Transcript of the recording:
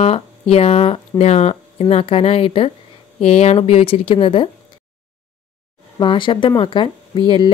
യ, ന എന്നാക്കാനായിട്ട് എ ആണ് ഉപയോഗിച്ചിരിക്കുന്നത്. വാ ശബ്ദമാക്കാൻ വി.